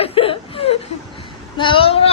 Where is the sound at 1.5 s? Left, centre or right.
Centre.